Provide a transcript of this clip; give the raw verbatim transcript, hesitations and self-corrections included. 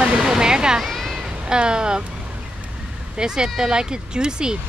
Been to America, uh, they said they like it juicy.